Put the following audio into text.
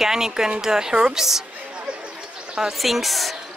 Organic and herbs things.